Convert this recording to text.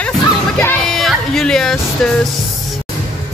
Daar is Tommeke weer, Julius dus.